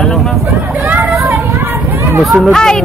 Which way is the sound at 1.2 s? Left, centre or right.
Right.